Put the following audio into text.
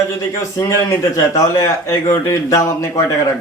যদি কেউ সিঙ্গেল নিতে চায় তাহলে এই গরুটির দাম আপনি কয় টাকা রাখবেন?